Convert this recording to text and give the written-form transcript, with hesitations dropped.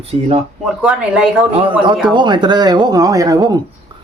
14เนาะ งวดก้อนนี่ไล่เขาหนีงวด เอาตัววงให้ตัวใดวงเอาให้วง